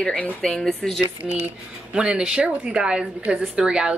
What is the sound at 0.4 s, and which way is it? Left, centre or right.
Speech, centre.